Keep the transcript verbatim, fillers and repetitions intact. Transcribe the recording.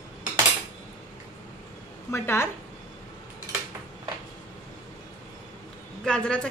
मटार, गाजराचा.